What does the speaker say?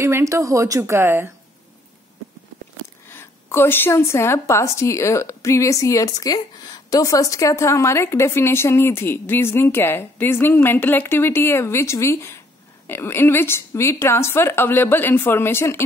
Event तो हो चुका है। क्वेश्चंस हैं past previous years के। तो फर्स्ट क्या था हमारा, एक डेफिनेशन ही थी। रीजनिंग क्या है? Reasoning mental activity है in which we transfer available information।